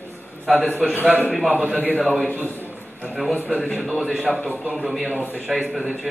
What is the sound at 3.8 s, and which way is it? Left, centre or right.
A man's voice, centre.